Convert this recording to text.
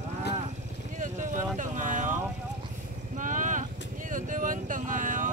妈，你著缀阮转来哦！妈，你著缀阮转来哦！